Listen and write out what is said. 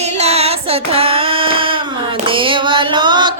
Kailash Dham, દેવલોક.